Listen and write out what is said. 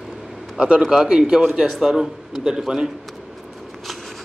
అతడు కాక ఇంకెవరు చేస్తారు ఇంతటి పని?